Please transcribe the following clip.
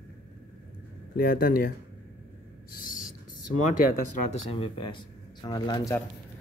Kelihatan ya, semua di atas 100 Mbps, sangat lancar.